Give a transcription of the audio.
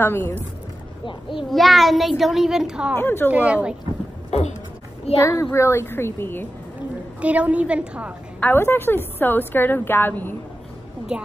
Dummies. Yeah, and they don't even talk. Angelo. They're like, yeah. They're really creepy. They don't even talk. I was actually so scared of Gabby.